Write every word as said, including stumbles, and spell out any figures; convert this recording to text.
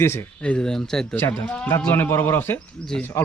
দিয়েছে। এই যে দেখেন চার দাঁত। চার দাঁত, দাঁতগুলো অনেক বড় বড় আছে। জি। আচ্ছা।